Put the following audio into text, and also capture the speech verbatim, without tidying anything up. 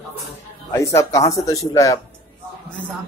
भाई साहब, कहाँ से तशरीफ लाए आप? मैं साहब।